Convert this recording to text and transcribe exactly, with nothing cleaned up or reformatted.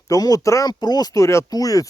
Тому Трамп просто рятує.